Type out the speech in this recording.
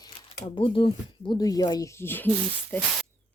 А буду я їх їсти.